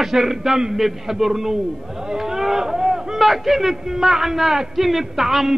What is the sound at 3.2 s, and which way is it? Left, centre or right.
A man's voice, centre.